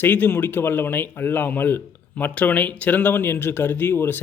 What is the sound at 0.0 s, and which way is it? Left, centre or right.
Speech, left.